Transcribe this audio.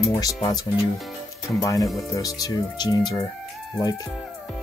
More spots when you combine it with those two genes or like.